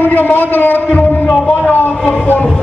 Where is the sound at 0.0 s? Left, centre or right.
Left.